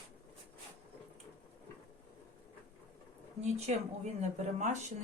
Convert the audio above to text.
Нічим він не перемащений.